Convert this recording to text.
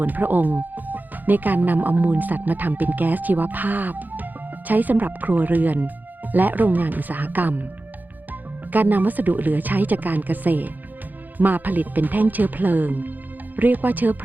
วนพระองค์ ในการนำเอามูลสัตว์มาทำเป็นแก๊สชีวภาพ ใช้สำหรับครัวเรือนและโรงงานอุตสาหกรรม การนำวัสดุเหลือใช้จากการเกษตร มาผลิตเป็นแท่งเชื้อเพลิง เรียกว่าเชื้อ